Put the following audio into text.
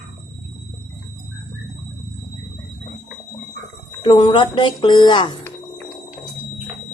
ปรุงรสด้วยเกลือ